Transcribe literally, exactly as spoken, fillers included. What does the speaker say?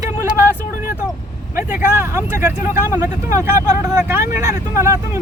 ते मुलं बाळ सोडून येतो, माहितीये का? आमच्या घरचे लोक आम्हाला म्हणते, तुम्हाला काय परवडतं, काय मिळणार आहे तुम्हाला? तुम्ही.